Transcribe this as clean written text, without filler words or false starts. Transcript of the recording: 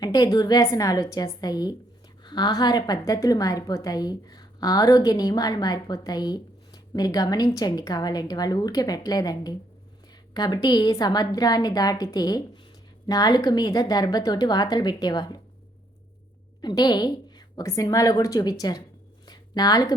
అంటే దుర్వ్యసనాలు వచ్చేస్తాయి, ఆహార పద్ధతులు మారిపోతాయి, ఆరోగ్య నియమాలు మారిపోతాయి. మీరు గమనించండి కావాలంటే, వాళ్ళు ఊరికే పెట్టలేదండి. కాబట్టి సముద్రాన్ని దాటితే నాలుక మీద దర్భతోటి వాతలు పెట్టేవాళ్ళు. అంటే ఒక సినిమాలో కూడా చూపించారు, నాలుక.